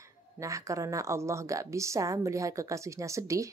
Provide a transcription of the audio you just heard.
Nah, karena Allah gak bisa melihat kekasihnya sedih,